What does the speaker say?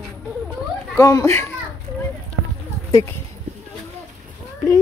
Come. Take.